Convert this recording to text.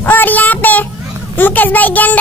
और यहाँ पे मुकेश भाई।